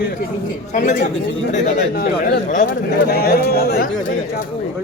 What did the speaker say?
সামনে দিকে।